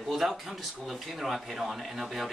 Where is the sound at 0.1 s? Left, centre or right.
Centre.